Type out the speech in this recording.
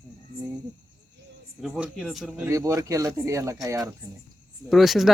आणि रिबोर केलं तर रिबोर केलं तरी याला काही अर्थ नाही. प्रोसेस.